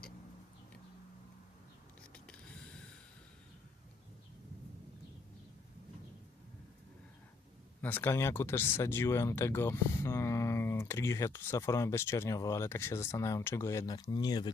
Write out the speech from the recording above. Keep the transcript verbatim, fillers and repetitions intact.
Na skalniaku też sadziłem tego hmm, Trigychiatusa formę bezcierniowo, ale tak się zastanawiam, czego jednak nie